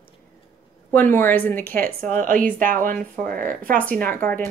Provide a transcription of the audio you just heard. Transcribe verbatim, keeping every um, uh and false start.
One more is in the kit, so I'll, I'll use that one for Frosty Knot Garden.